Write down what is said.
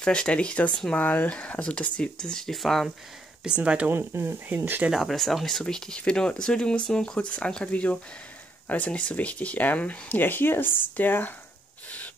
Verstelle ich das mal, also dass ich die Farm ein bisschen weiter unten hinstelle, aber das ist auch nicht so wichtig. Das wird übrigens nur ein kurzes Uncut-Video, aber ist ja nicht so wichtig. Ja, hier ist der